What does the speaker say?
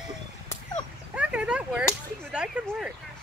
Okay, that works. That could work.